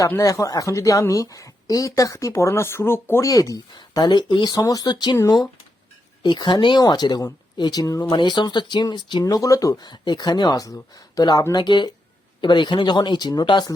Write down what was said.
আপনার এখন এখন যদি আমি এই তাখতি পড়ানো শুরু করিয়ে দিই, তাহলে এই সমস্ত চিহ্ন এখানেও আছে। দেখুন এই চিহ্ন, মানে এই সমস্ত চিহ্নগুলো তো এখানেও আসলো। তাহলে আপনাকে এবার এখানে যখন এই চিহ্নটা আসলো।